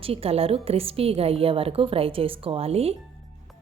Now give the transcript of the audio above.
Colour క్రిస్పీగా అయ్యే వరకు ఫ్రై చేసుకోవాలి.